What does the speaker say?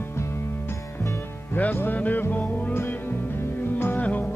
Yes, and if only my